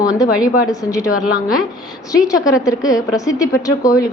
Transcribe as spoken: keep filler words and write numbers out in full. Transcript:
வந்து வழிபாடு செஞ்சுட்டு வரலாங்க. ஸ்ரீ சக்கரத்திற்கு பிரசித்தி பெற்ற கோவில்.